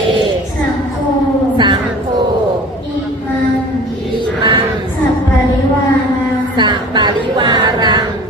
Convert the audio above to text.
สังโฆ สังโฆ อิมัง อิมัง สะปะริวารัง สะปะริวารัง